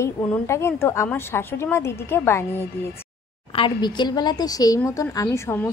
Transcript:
এই উনুনটা কিন্তু আমার শাশুড়ি মা দিদিকে বানিয়ে দিয়েছে। আর বিকেলবেলাতে সেই মতন আমি সমস্ত।